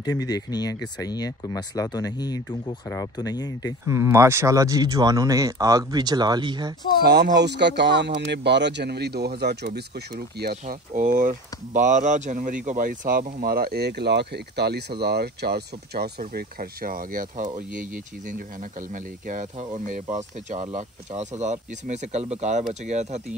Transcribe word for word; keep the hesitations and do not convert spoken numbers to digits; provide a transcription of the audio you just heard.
ईंटें भी देखनी है कि सही है, कोई मसला तो नहीं, ईंटों को ख़राब तो नहीं है ईंटें। माशाल्लाह जी जवानों ने आग भी जला ली है। फार्म हाउस का काम हमने बारह जनवरी दो हज़ार चौबीस को शुरू किया था और बारह जनवरी को भाई साहब हमारा एक लाख इकतालीस हज़ार चार सौ पचास रुपये खर्चा आ गया था। और ये ये चीज़ें जो है ना कल मैं लेके आया था और मेरे पास थे चार लाख पचास हज़ार, जिसमें से कल बकाया बच गया था तीन।